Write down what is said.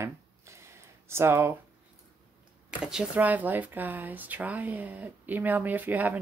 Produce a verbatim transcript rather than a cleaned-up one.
So, get your Thrive Life, guys. Try it. Email me if you have any.